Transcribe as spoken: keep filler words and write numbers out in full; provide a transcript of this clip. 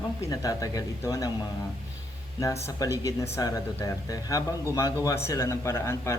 Habang pinatatagal ito ng mga nasa paligid ni Sara Duterte, habang gumagawa sila ng paraan para